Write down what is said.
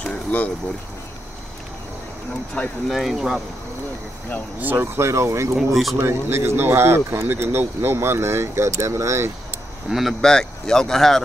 Shit, love, buddy. No type of name dropping. Sir Clayto, Inglewood Clay. Niggas know how I come. Niggas know my name. God damn it, I ain't. I'm in the back. Y'all can have.